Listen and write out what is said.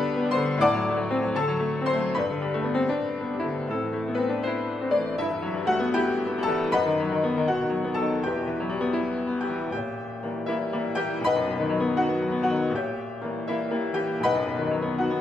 (no speech)